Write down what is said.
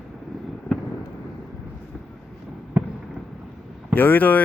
여의도에.